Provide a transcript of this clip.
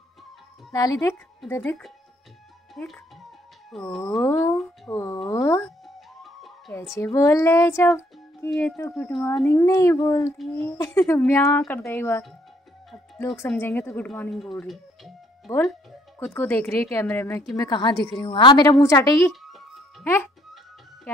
लाली देख उधर देख देख, ओ ओ कैसे बोल रहे जब कि ये तो गुड मॉर्निंग नहीं बोलती। म्याऊं कर दे एक बार, अब लोग समझेंगे तो गुड मॉर्निंग बोल रही। बोल, खुद को देख रही है कैमरे में कि मैं कहाँ दिख रही हूँ। हाँ मेरा मुंह चाटेगी है।